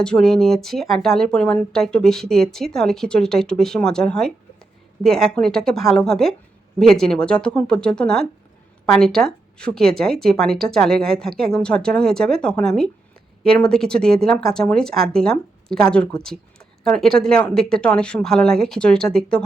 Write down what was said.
ঝরিয়ে নিয়েছি। আর ডালের পরিমাণটা একটু বেশি দিয়েছি, তাহলে খিচুড়িটা একটু বেশি মজার হয়। দিয়ে এখন এটাকে ভালোভাবে ভেজে নেব যতক্ষণ পর্যন্ত না পানিটা শুকিয়ে যায়, যে পানিটা চালের গায়ে থাকে একদম ঝরঝরা হয়ে যাবে। তখন আমি এর মধ্যে কিছু দিয়ে দিলাম কাঁচামরিচ আর দিলাম গাজর কুচি, কারণ এটা দিলে দেখতে অনেক সময় ভালো লাগে, খিচুড়িটা দেখতেও।